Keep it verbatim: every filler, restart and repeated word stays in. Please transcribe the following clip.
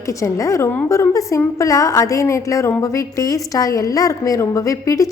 கிச்சனில் ரொம்ப ரொம்ப சிம்பிளாக அதே நேரத்தில் ரொம்பவே டேஸ்ட்டாக எல்லாருக்குமே ரொம்பவே பிடிச்ச.